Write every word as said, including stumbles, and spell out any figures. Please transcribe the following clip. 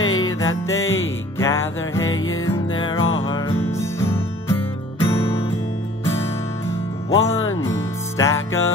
That they gather hay in their arms. One stack of